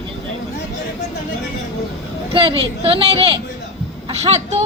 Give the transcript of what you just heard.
करे तो नाही रे, हा तो.